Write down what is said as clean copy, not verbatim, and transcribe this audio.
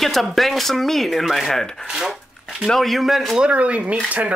Get to bang some meat in my head. Nope. No, you meant literally meat tender.